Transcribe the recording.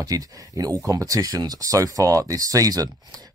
In all competitions so far this season.